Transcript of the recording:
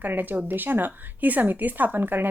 करण्याच्या उद्देशानं ही समिती स्थापन करण्यात.